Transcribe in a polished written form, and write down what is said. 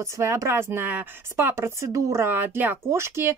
Своеобразная спа-процедура для кошки.